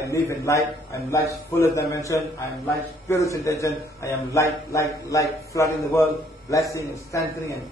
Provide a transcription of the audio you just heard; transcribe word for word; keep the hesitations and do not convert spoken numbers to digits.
Live in light. I am life's fullest dimension. I am life's purest intention. I am light, light, light, flooding the world, blessing and strengthening and